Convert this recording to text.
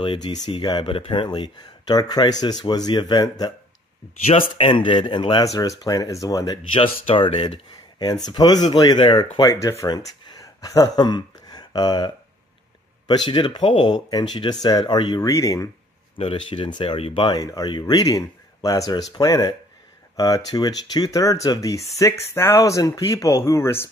A DC guy, but apparently Dark Crisis was the event that just ended, and Lazarus Planet is the one that just started, and supposedly they're quite different. But she did a poll, and she just said, are you reading? Notice she didn't say, are you buying? Are you reading Lazarus Planet? To which 2/3 of the 6,000 people who